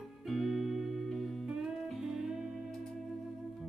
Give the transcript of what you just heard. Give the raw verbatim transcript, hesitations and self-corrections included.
(no speech)